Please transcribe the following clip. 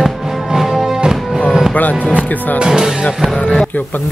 और बड़ा जोश के साथ तिरंगा फहरा रहे हैं कि वो।